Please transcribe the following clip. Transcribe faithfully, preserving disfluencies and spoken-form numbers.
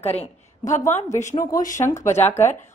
करें। भगवान विष्णु को शंख बजाकर।